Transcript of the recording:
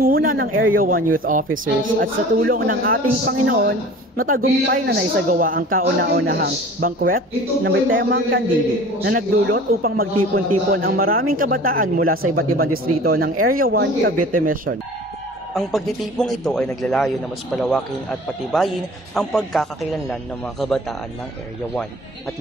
Una ng Area 1 Youth Officers at sa tulong ng ating Panginoon, matagumpay na naisagawa ang kauna-unahang bangkwet na may temang kandili na nagdulot upang magtipon-tipon ang maraming kabataan mula sa iba't ibang distrito ng Area 1 Cavite Mission. Ang pagtitipong ito ay naglalayo na mas palawakin at patibayin ang pagkakakilanlan ng mga kabataan ng Area 1 at